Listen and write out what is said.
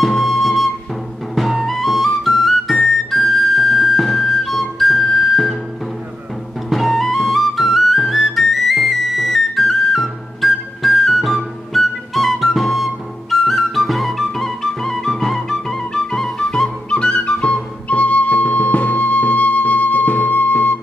(no speech)